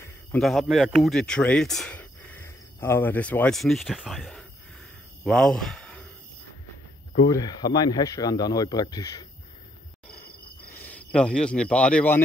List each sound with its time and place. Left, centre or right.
0.4 s speech: centre
7.2 s speech: centre
10.8 s speech: centre